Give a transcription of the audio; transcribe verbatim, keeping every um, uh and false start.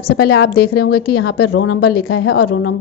सबसे पहले आप देख रहे होंगे कि यहाँ पर रो नंबर लिखा है और रो नंबर।